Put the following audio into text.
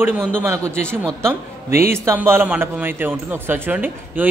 గుడి ముందు మనకు వచ్చేసి మొత్తం 1000 స్తంభాల మండపం అయితే ఉంటుంది. ఒకసారి చూడండి.